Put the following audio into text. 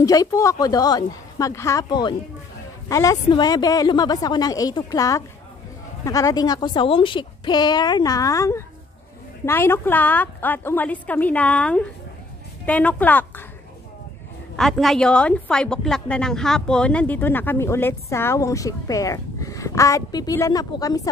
Enjoy po ako doon. Maghapon. Alas 9, lumabas ako ng 8 o'clock. Nakarating ako sa Wong Shek Pier ng 9 o'clock at umalis kami ng 10 o'clock. At ngayon, 5 o'clock na ng hapon, nandito na kami ulit sa Wong Shek Pier. At pipila na po kami sa